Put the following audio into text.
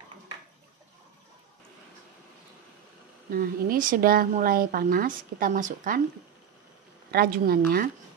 Nah, ini sudah mulai panas, kita masukkan rajungannya.